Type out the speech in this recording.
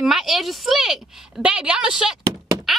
My edge is slick. Baby, I'ma shut.